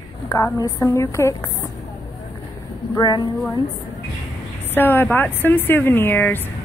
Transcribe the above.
Got me some new kicks, brand new ones. So I bought some souvenirs.